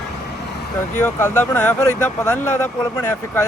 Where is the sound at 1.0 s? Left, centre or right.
Centre.